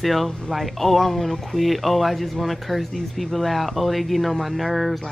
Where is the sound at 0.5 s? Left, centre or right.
Centre.